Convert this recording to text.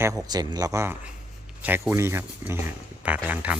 ค่6 เซนเราก็ ใช้คู่นี้ครับนี่ฮะปากกำลังทำ